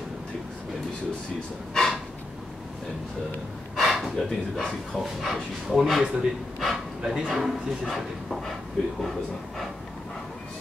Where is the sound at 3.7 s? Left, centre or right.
Centre.